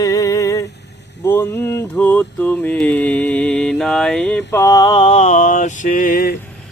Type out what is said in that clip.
বন্ধু তুমি নাই পাশে।